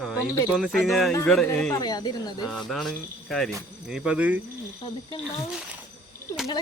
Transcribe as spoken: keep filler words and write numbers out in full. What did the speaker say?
ഇതിപ്പോ വെച്ച് കഴിഞ്ഞാൽ ഇവിടെ പറയാതിരുന്നത്. ആ, അതാണ് കാര്യം. ഇനിയിപ്പോ അത് അതൊക്കെ ഉണ്ടാവും. നിങ്ങളെ.